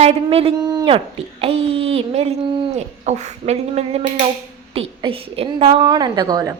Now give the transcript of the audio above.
അതായത് മെലിഞ്ഞൊട്ടി, മെലിഞ്ഞ്, മെലിഞ്ഞ് മെലിഞ്ഞ് മെലിഞ്ഞ് ഒട്ടി. എന്താണ് എന്റെ കോലം.